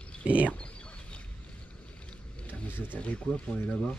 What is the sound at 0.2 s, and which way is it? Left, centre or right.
Speech, right.